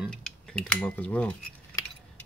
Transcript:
Can come up as well.